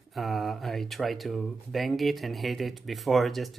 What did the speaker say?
I try to bang it and hit it before just